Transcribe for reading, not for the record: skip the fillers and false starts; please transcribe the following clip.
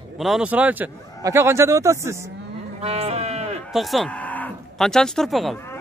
Мынаны сурайлычы. Ака, канча деп атасыз сиз? 90. Канчанчы торпок ал?